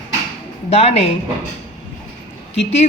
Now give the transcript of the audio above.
दाणे किती?